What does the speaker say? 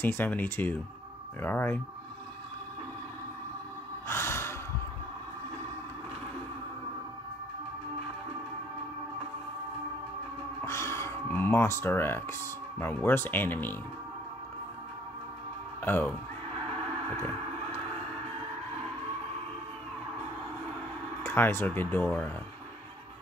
1972. Alright. Monster X, my worst enemy. Oh. Okay. Kaiser Ghidorah.